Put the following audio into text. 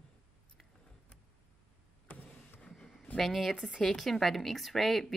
Wenn ihr jetzt das Häkchen bei dem X-Ray